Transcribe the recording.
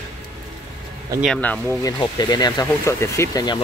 Anh em nào mua nguyên hộp thì bên em sẽ hỗ trợ tiền ship cho anh em luôn.